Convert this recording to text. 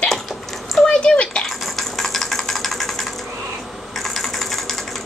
That? What do I do with that?